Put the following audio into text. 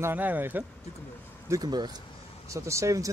Naar Nijmegen? Dukenburg. Dukenburg. Dus dat is 27.